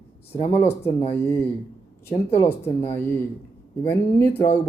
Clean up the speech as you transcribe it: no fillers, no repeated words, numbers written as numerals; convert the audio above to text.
శ్రమలు వస్తున్నాయి, చింతలు వస్తున్నాయి. ఇవన్నీ త్రాగు.